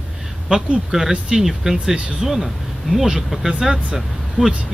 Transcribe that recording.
Покупка растений в конце сезона может показаться хоть